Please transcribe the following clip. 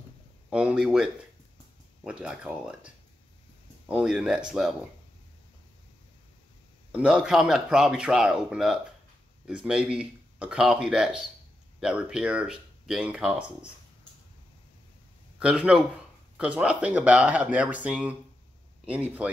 Only with, what did I call it? Only the next level. Another company I could probably try to open up is maybe a company that repairs game consoles. Because when I think about it, I have never seen any place.